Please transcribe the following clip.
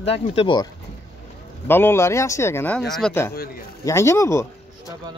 Dokumenti bor. Balonlari yaxshi ekan, ha, nisbatan. Yangimi bu?